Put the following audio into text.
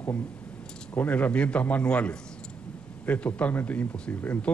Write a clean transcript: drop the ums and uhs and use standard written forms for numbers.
con herramientas manuales. Es totalmente imposible. Entonces,